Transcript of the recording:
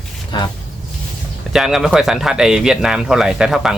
ครับ อาจารย์ก็ไม่ค่อยสันทัดไอ้เวียดนามเท่าไหร่แต่ถ้าฝั่ง